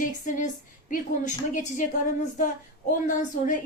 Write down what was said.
Bir konuşma geçecek aranızda. Ondan sonra.